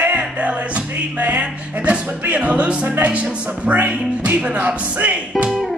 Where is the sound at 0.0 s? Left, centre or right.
Right.